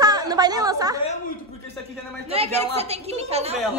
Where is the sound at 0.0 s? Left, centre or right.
Centre.